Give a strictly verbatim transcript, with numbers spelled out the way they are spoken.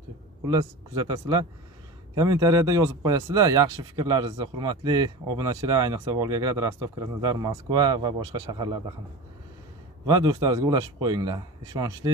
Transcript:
Xullas, kuzatasizlar. Kommentariyada yozib qo'yasizlar yaxshi fikrlaringizni, hurmatli obunachilar, ayniqsa Volgograd, Rostov, Krasnodar, Moskva va boshqa shaharlarda ham. Va do'stlaringizga ulashib qo'yinglar. Ishonchli.